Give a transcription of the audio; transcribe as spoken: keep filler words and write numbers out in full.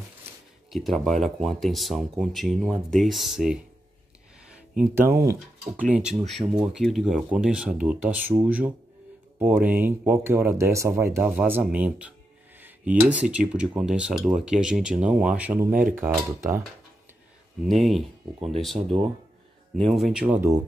Que trabalha com a tensão contínua D C. Então, o cliente nos chamou aqui, eu digo, ó, o condensador tá sujo, porém, qualquer hora dessa vai dar vazamento. E esse tipo de condensador aqui a gente não acha no mercado, tá? Nem o condensador, nem o ventilador.